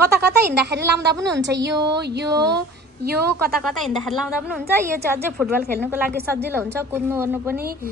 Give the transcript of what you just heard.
कता कता हिँड्दाखेरि लाउँदा पनि हुन्छ। यो यो यो कता कता हिँड्दाखेरि लाउँदा पनि हुन्छ। यो चाहिँ अझै फुटबल खेल्नुको लागि सजिलो हुन्छ, कुद्नु ओर्नु पनि।